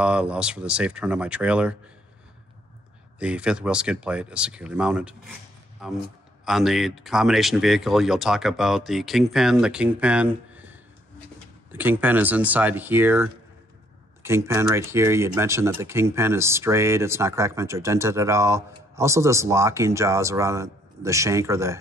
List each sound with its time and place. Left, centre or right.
0.0 s speech: centre
3.2 s speech: centre